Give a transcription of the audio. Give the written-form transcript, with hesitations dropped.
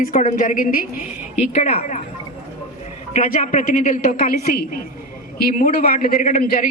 తీసుకోవడం జరిగింది. ఇక్కడ ప్రజాప్రతినిధులతో కలిసి ఈ 3 వార్డులు తిరగడం జరిగింది.